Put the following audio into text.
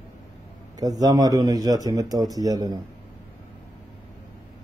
ከዛ ማዶ ነው ይዣት የመጣሁት እያለ ነው።